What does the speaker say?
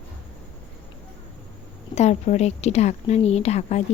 তারপরে একটি ঢাকনা নিয়ে ঢাকা দিয়ে।